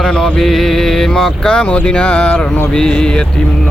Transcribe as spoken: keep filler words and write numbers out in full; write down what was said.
নবী, মক্কা মদিনার নবী, এতিম।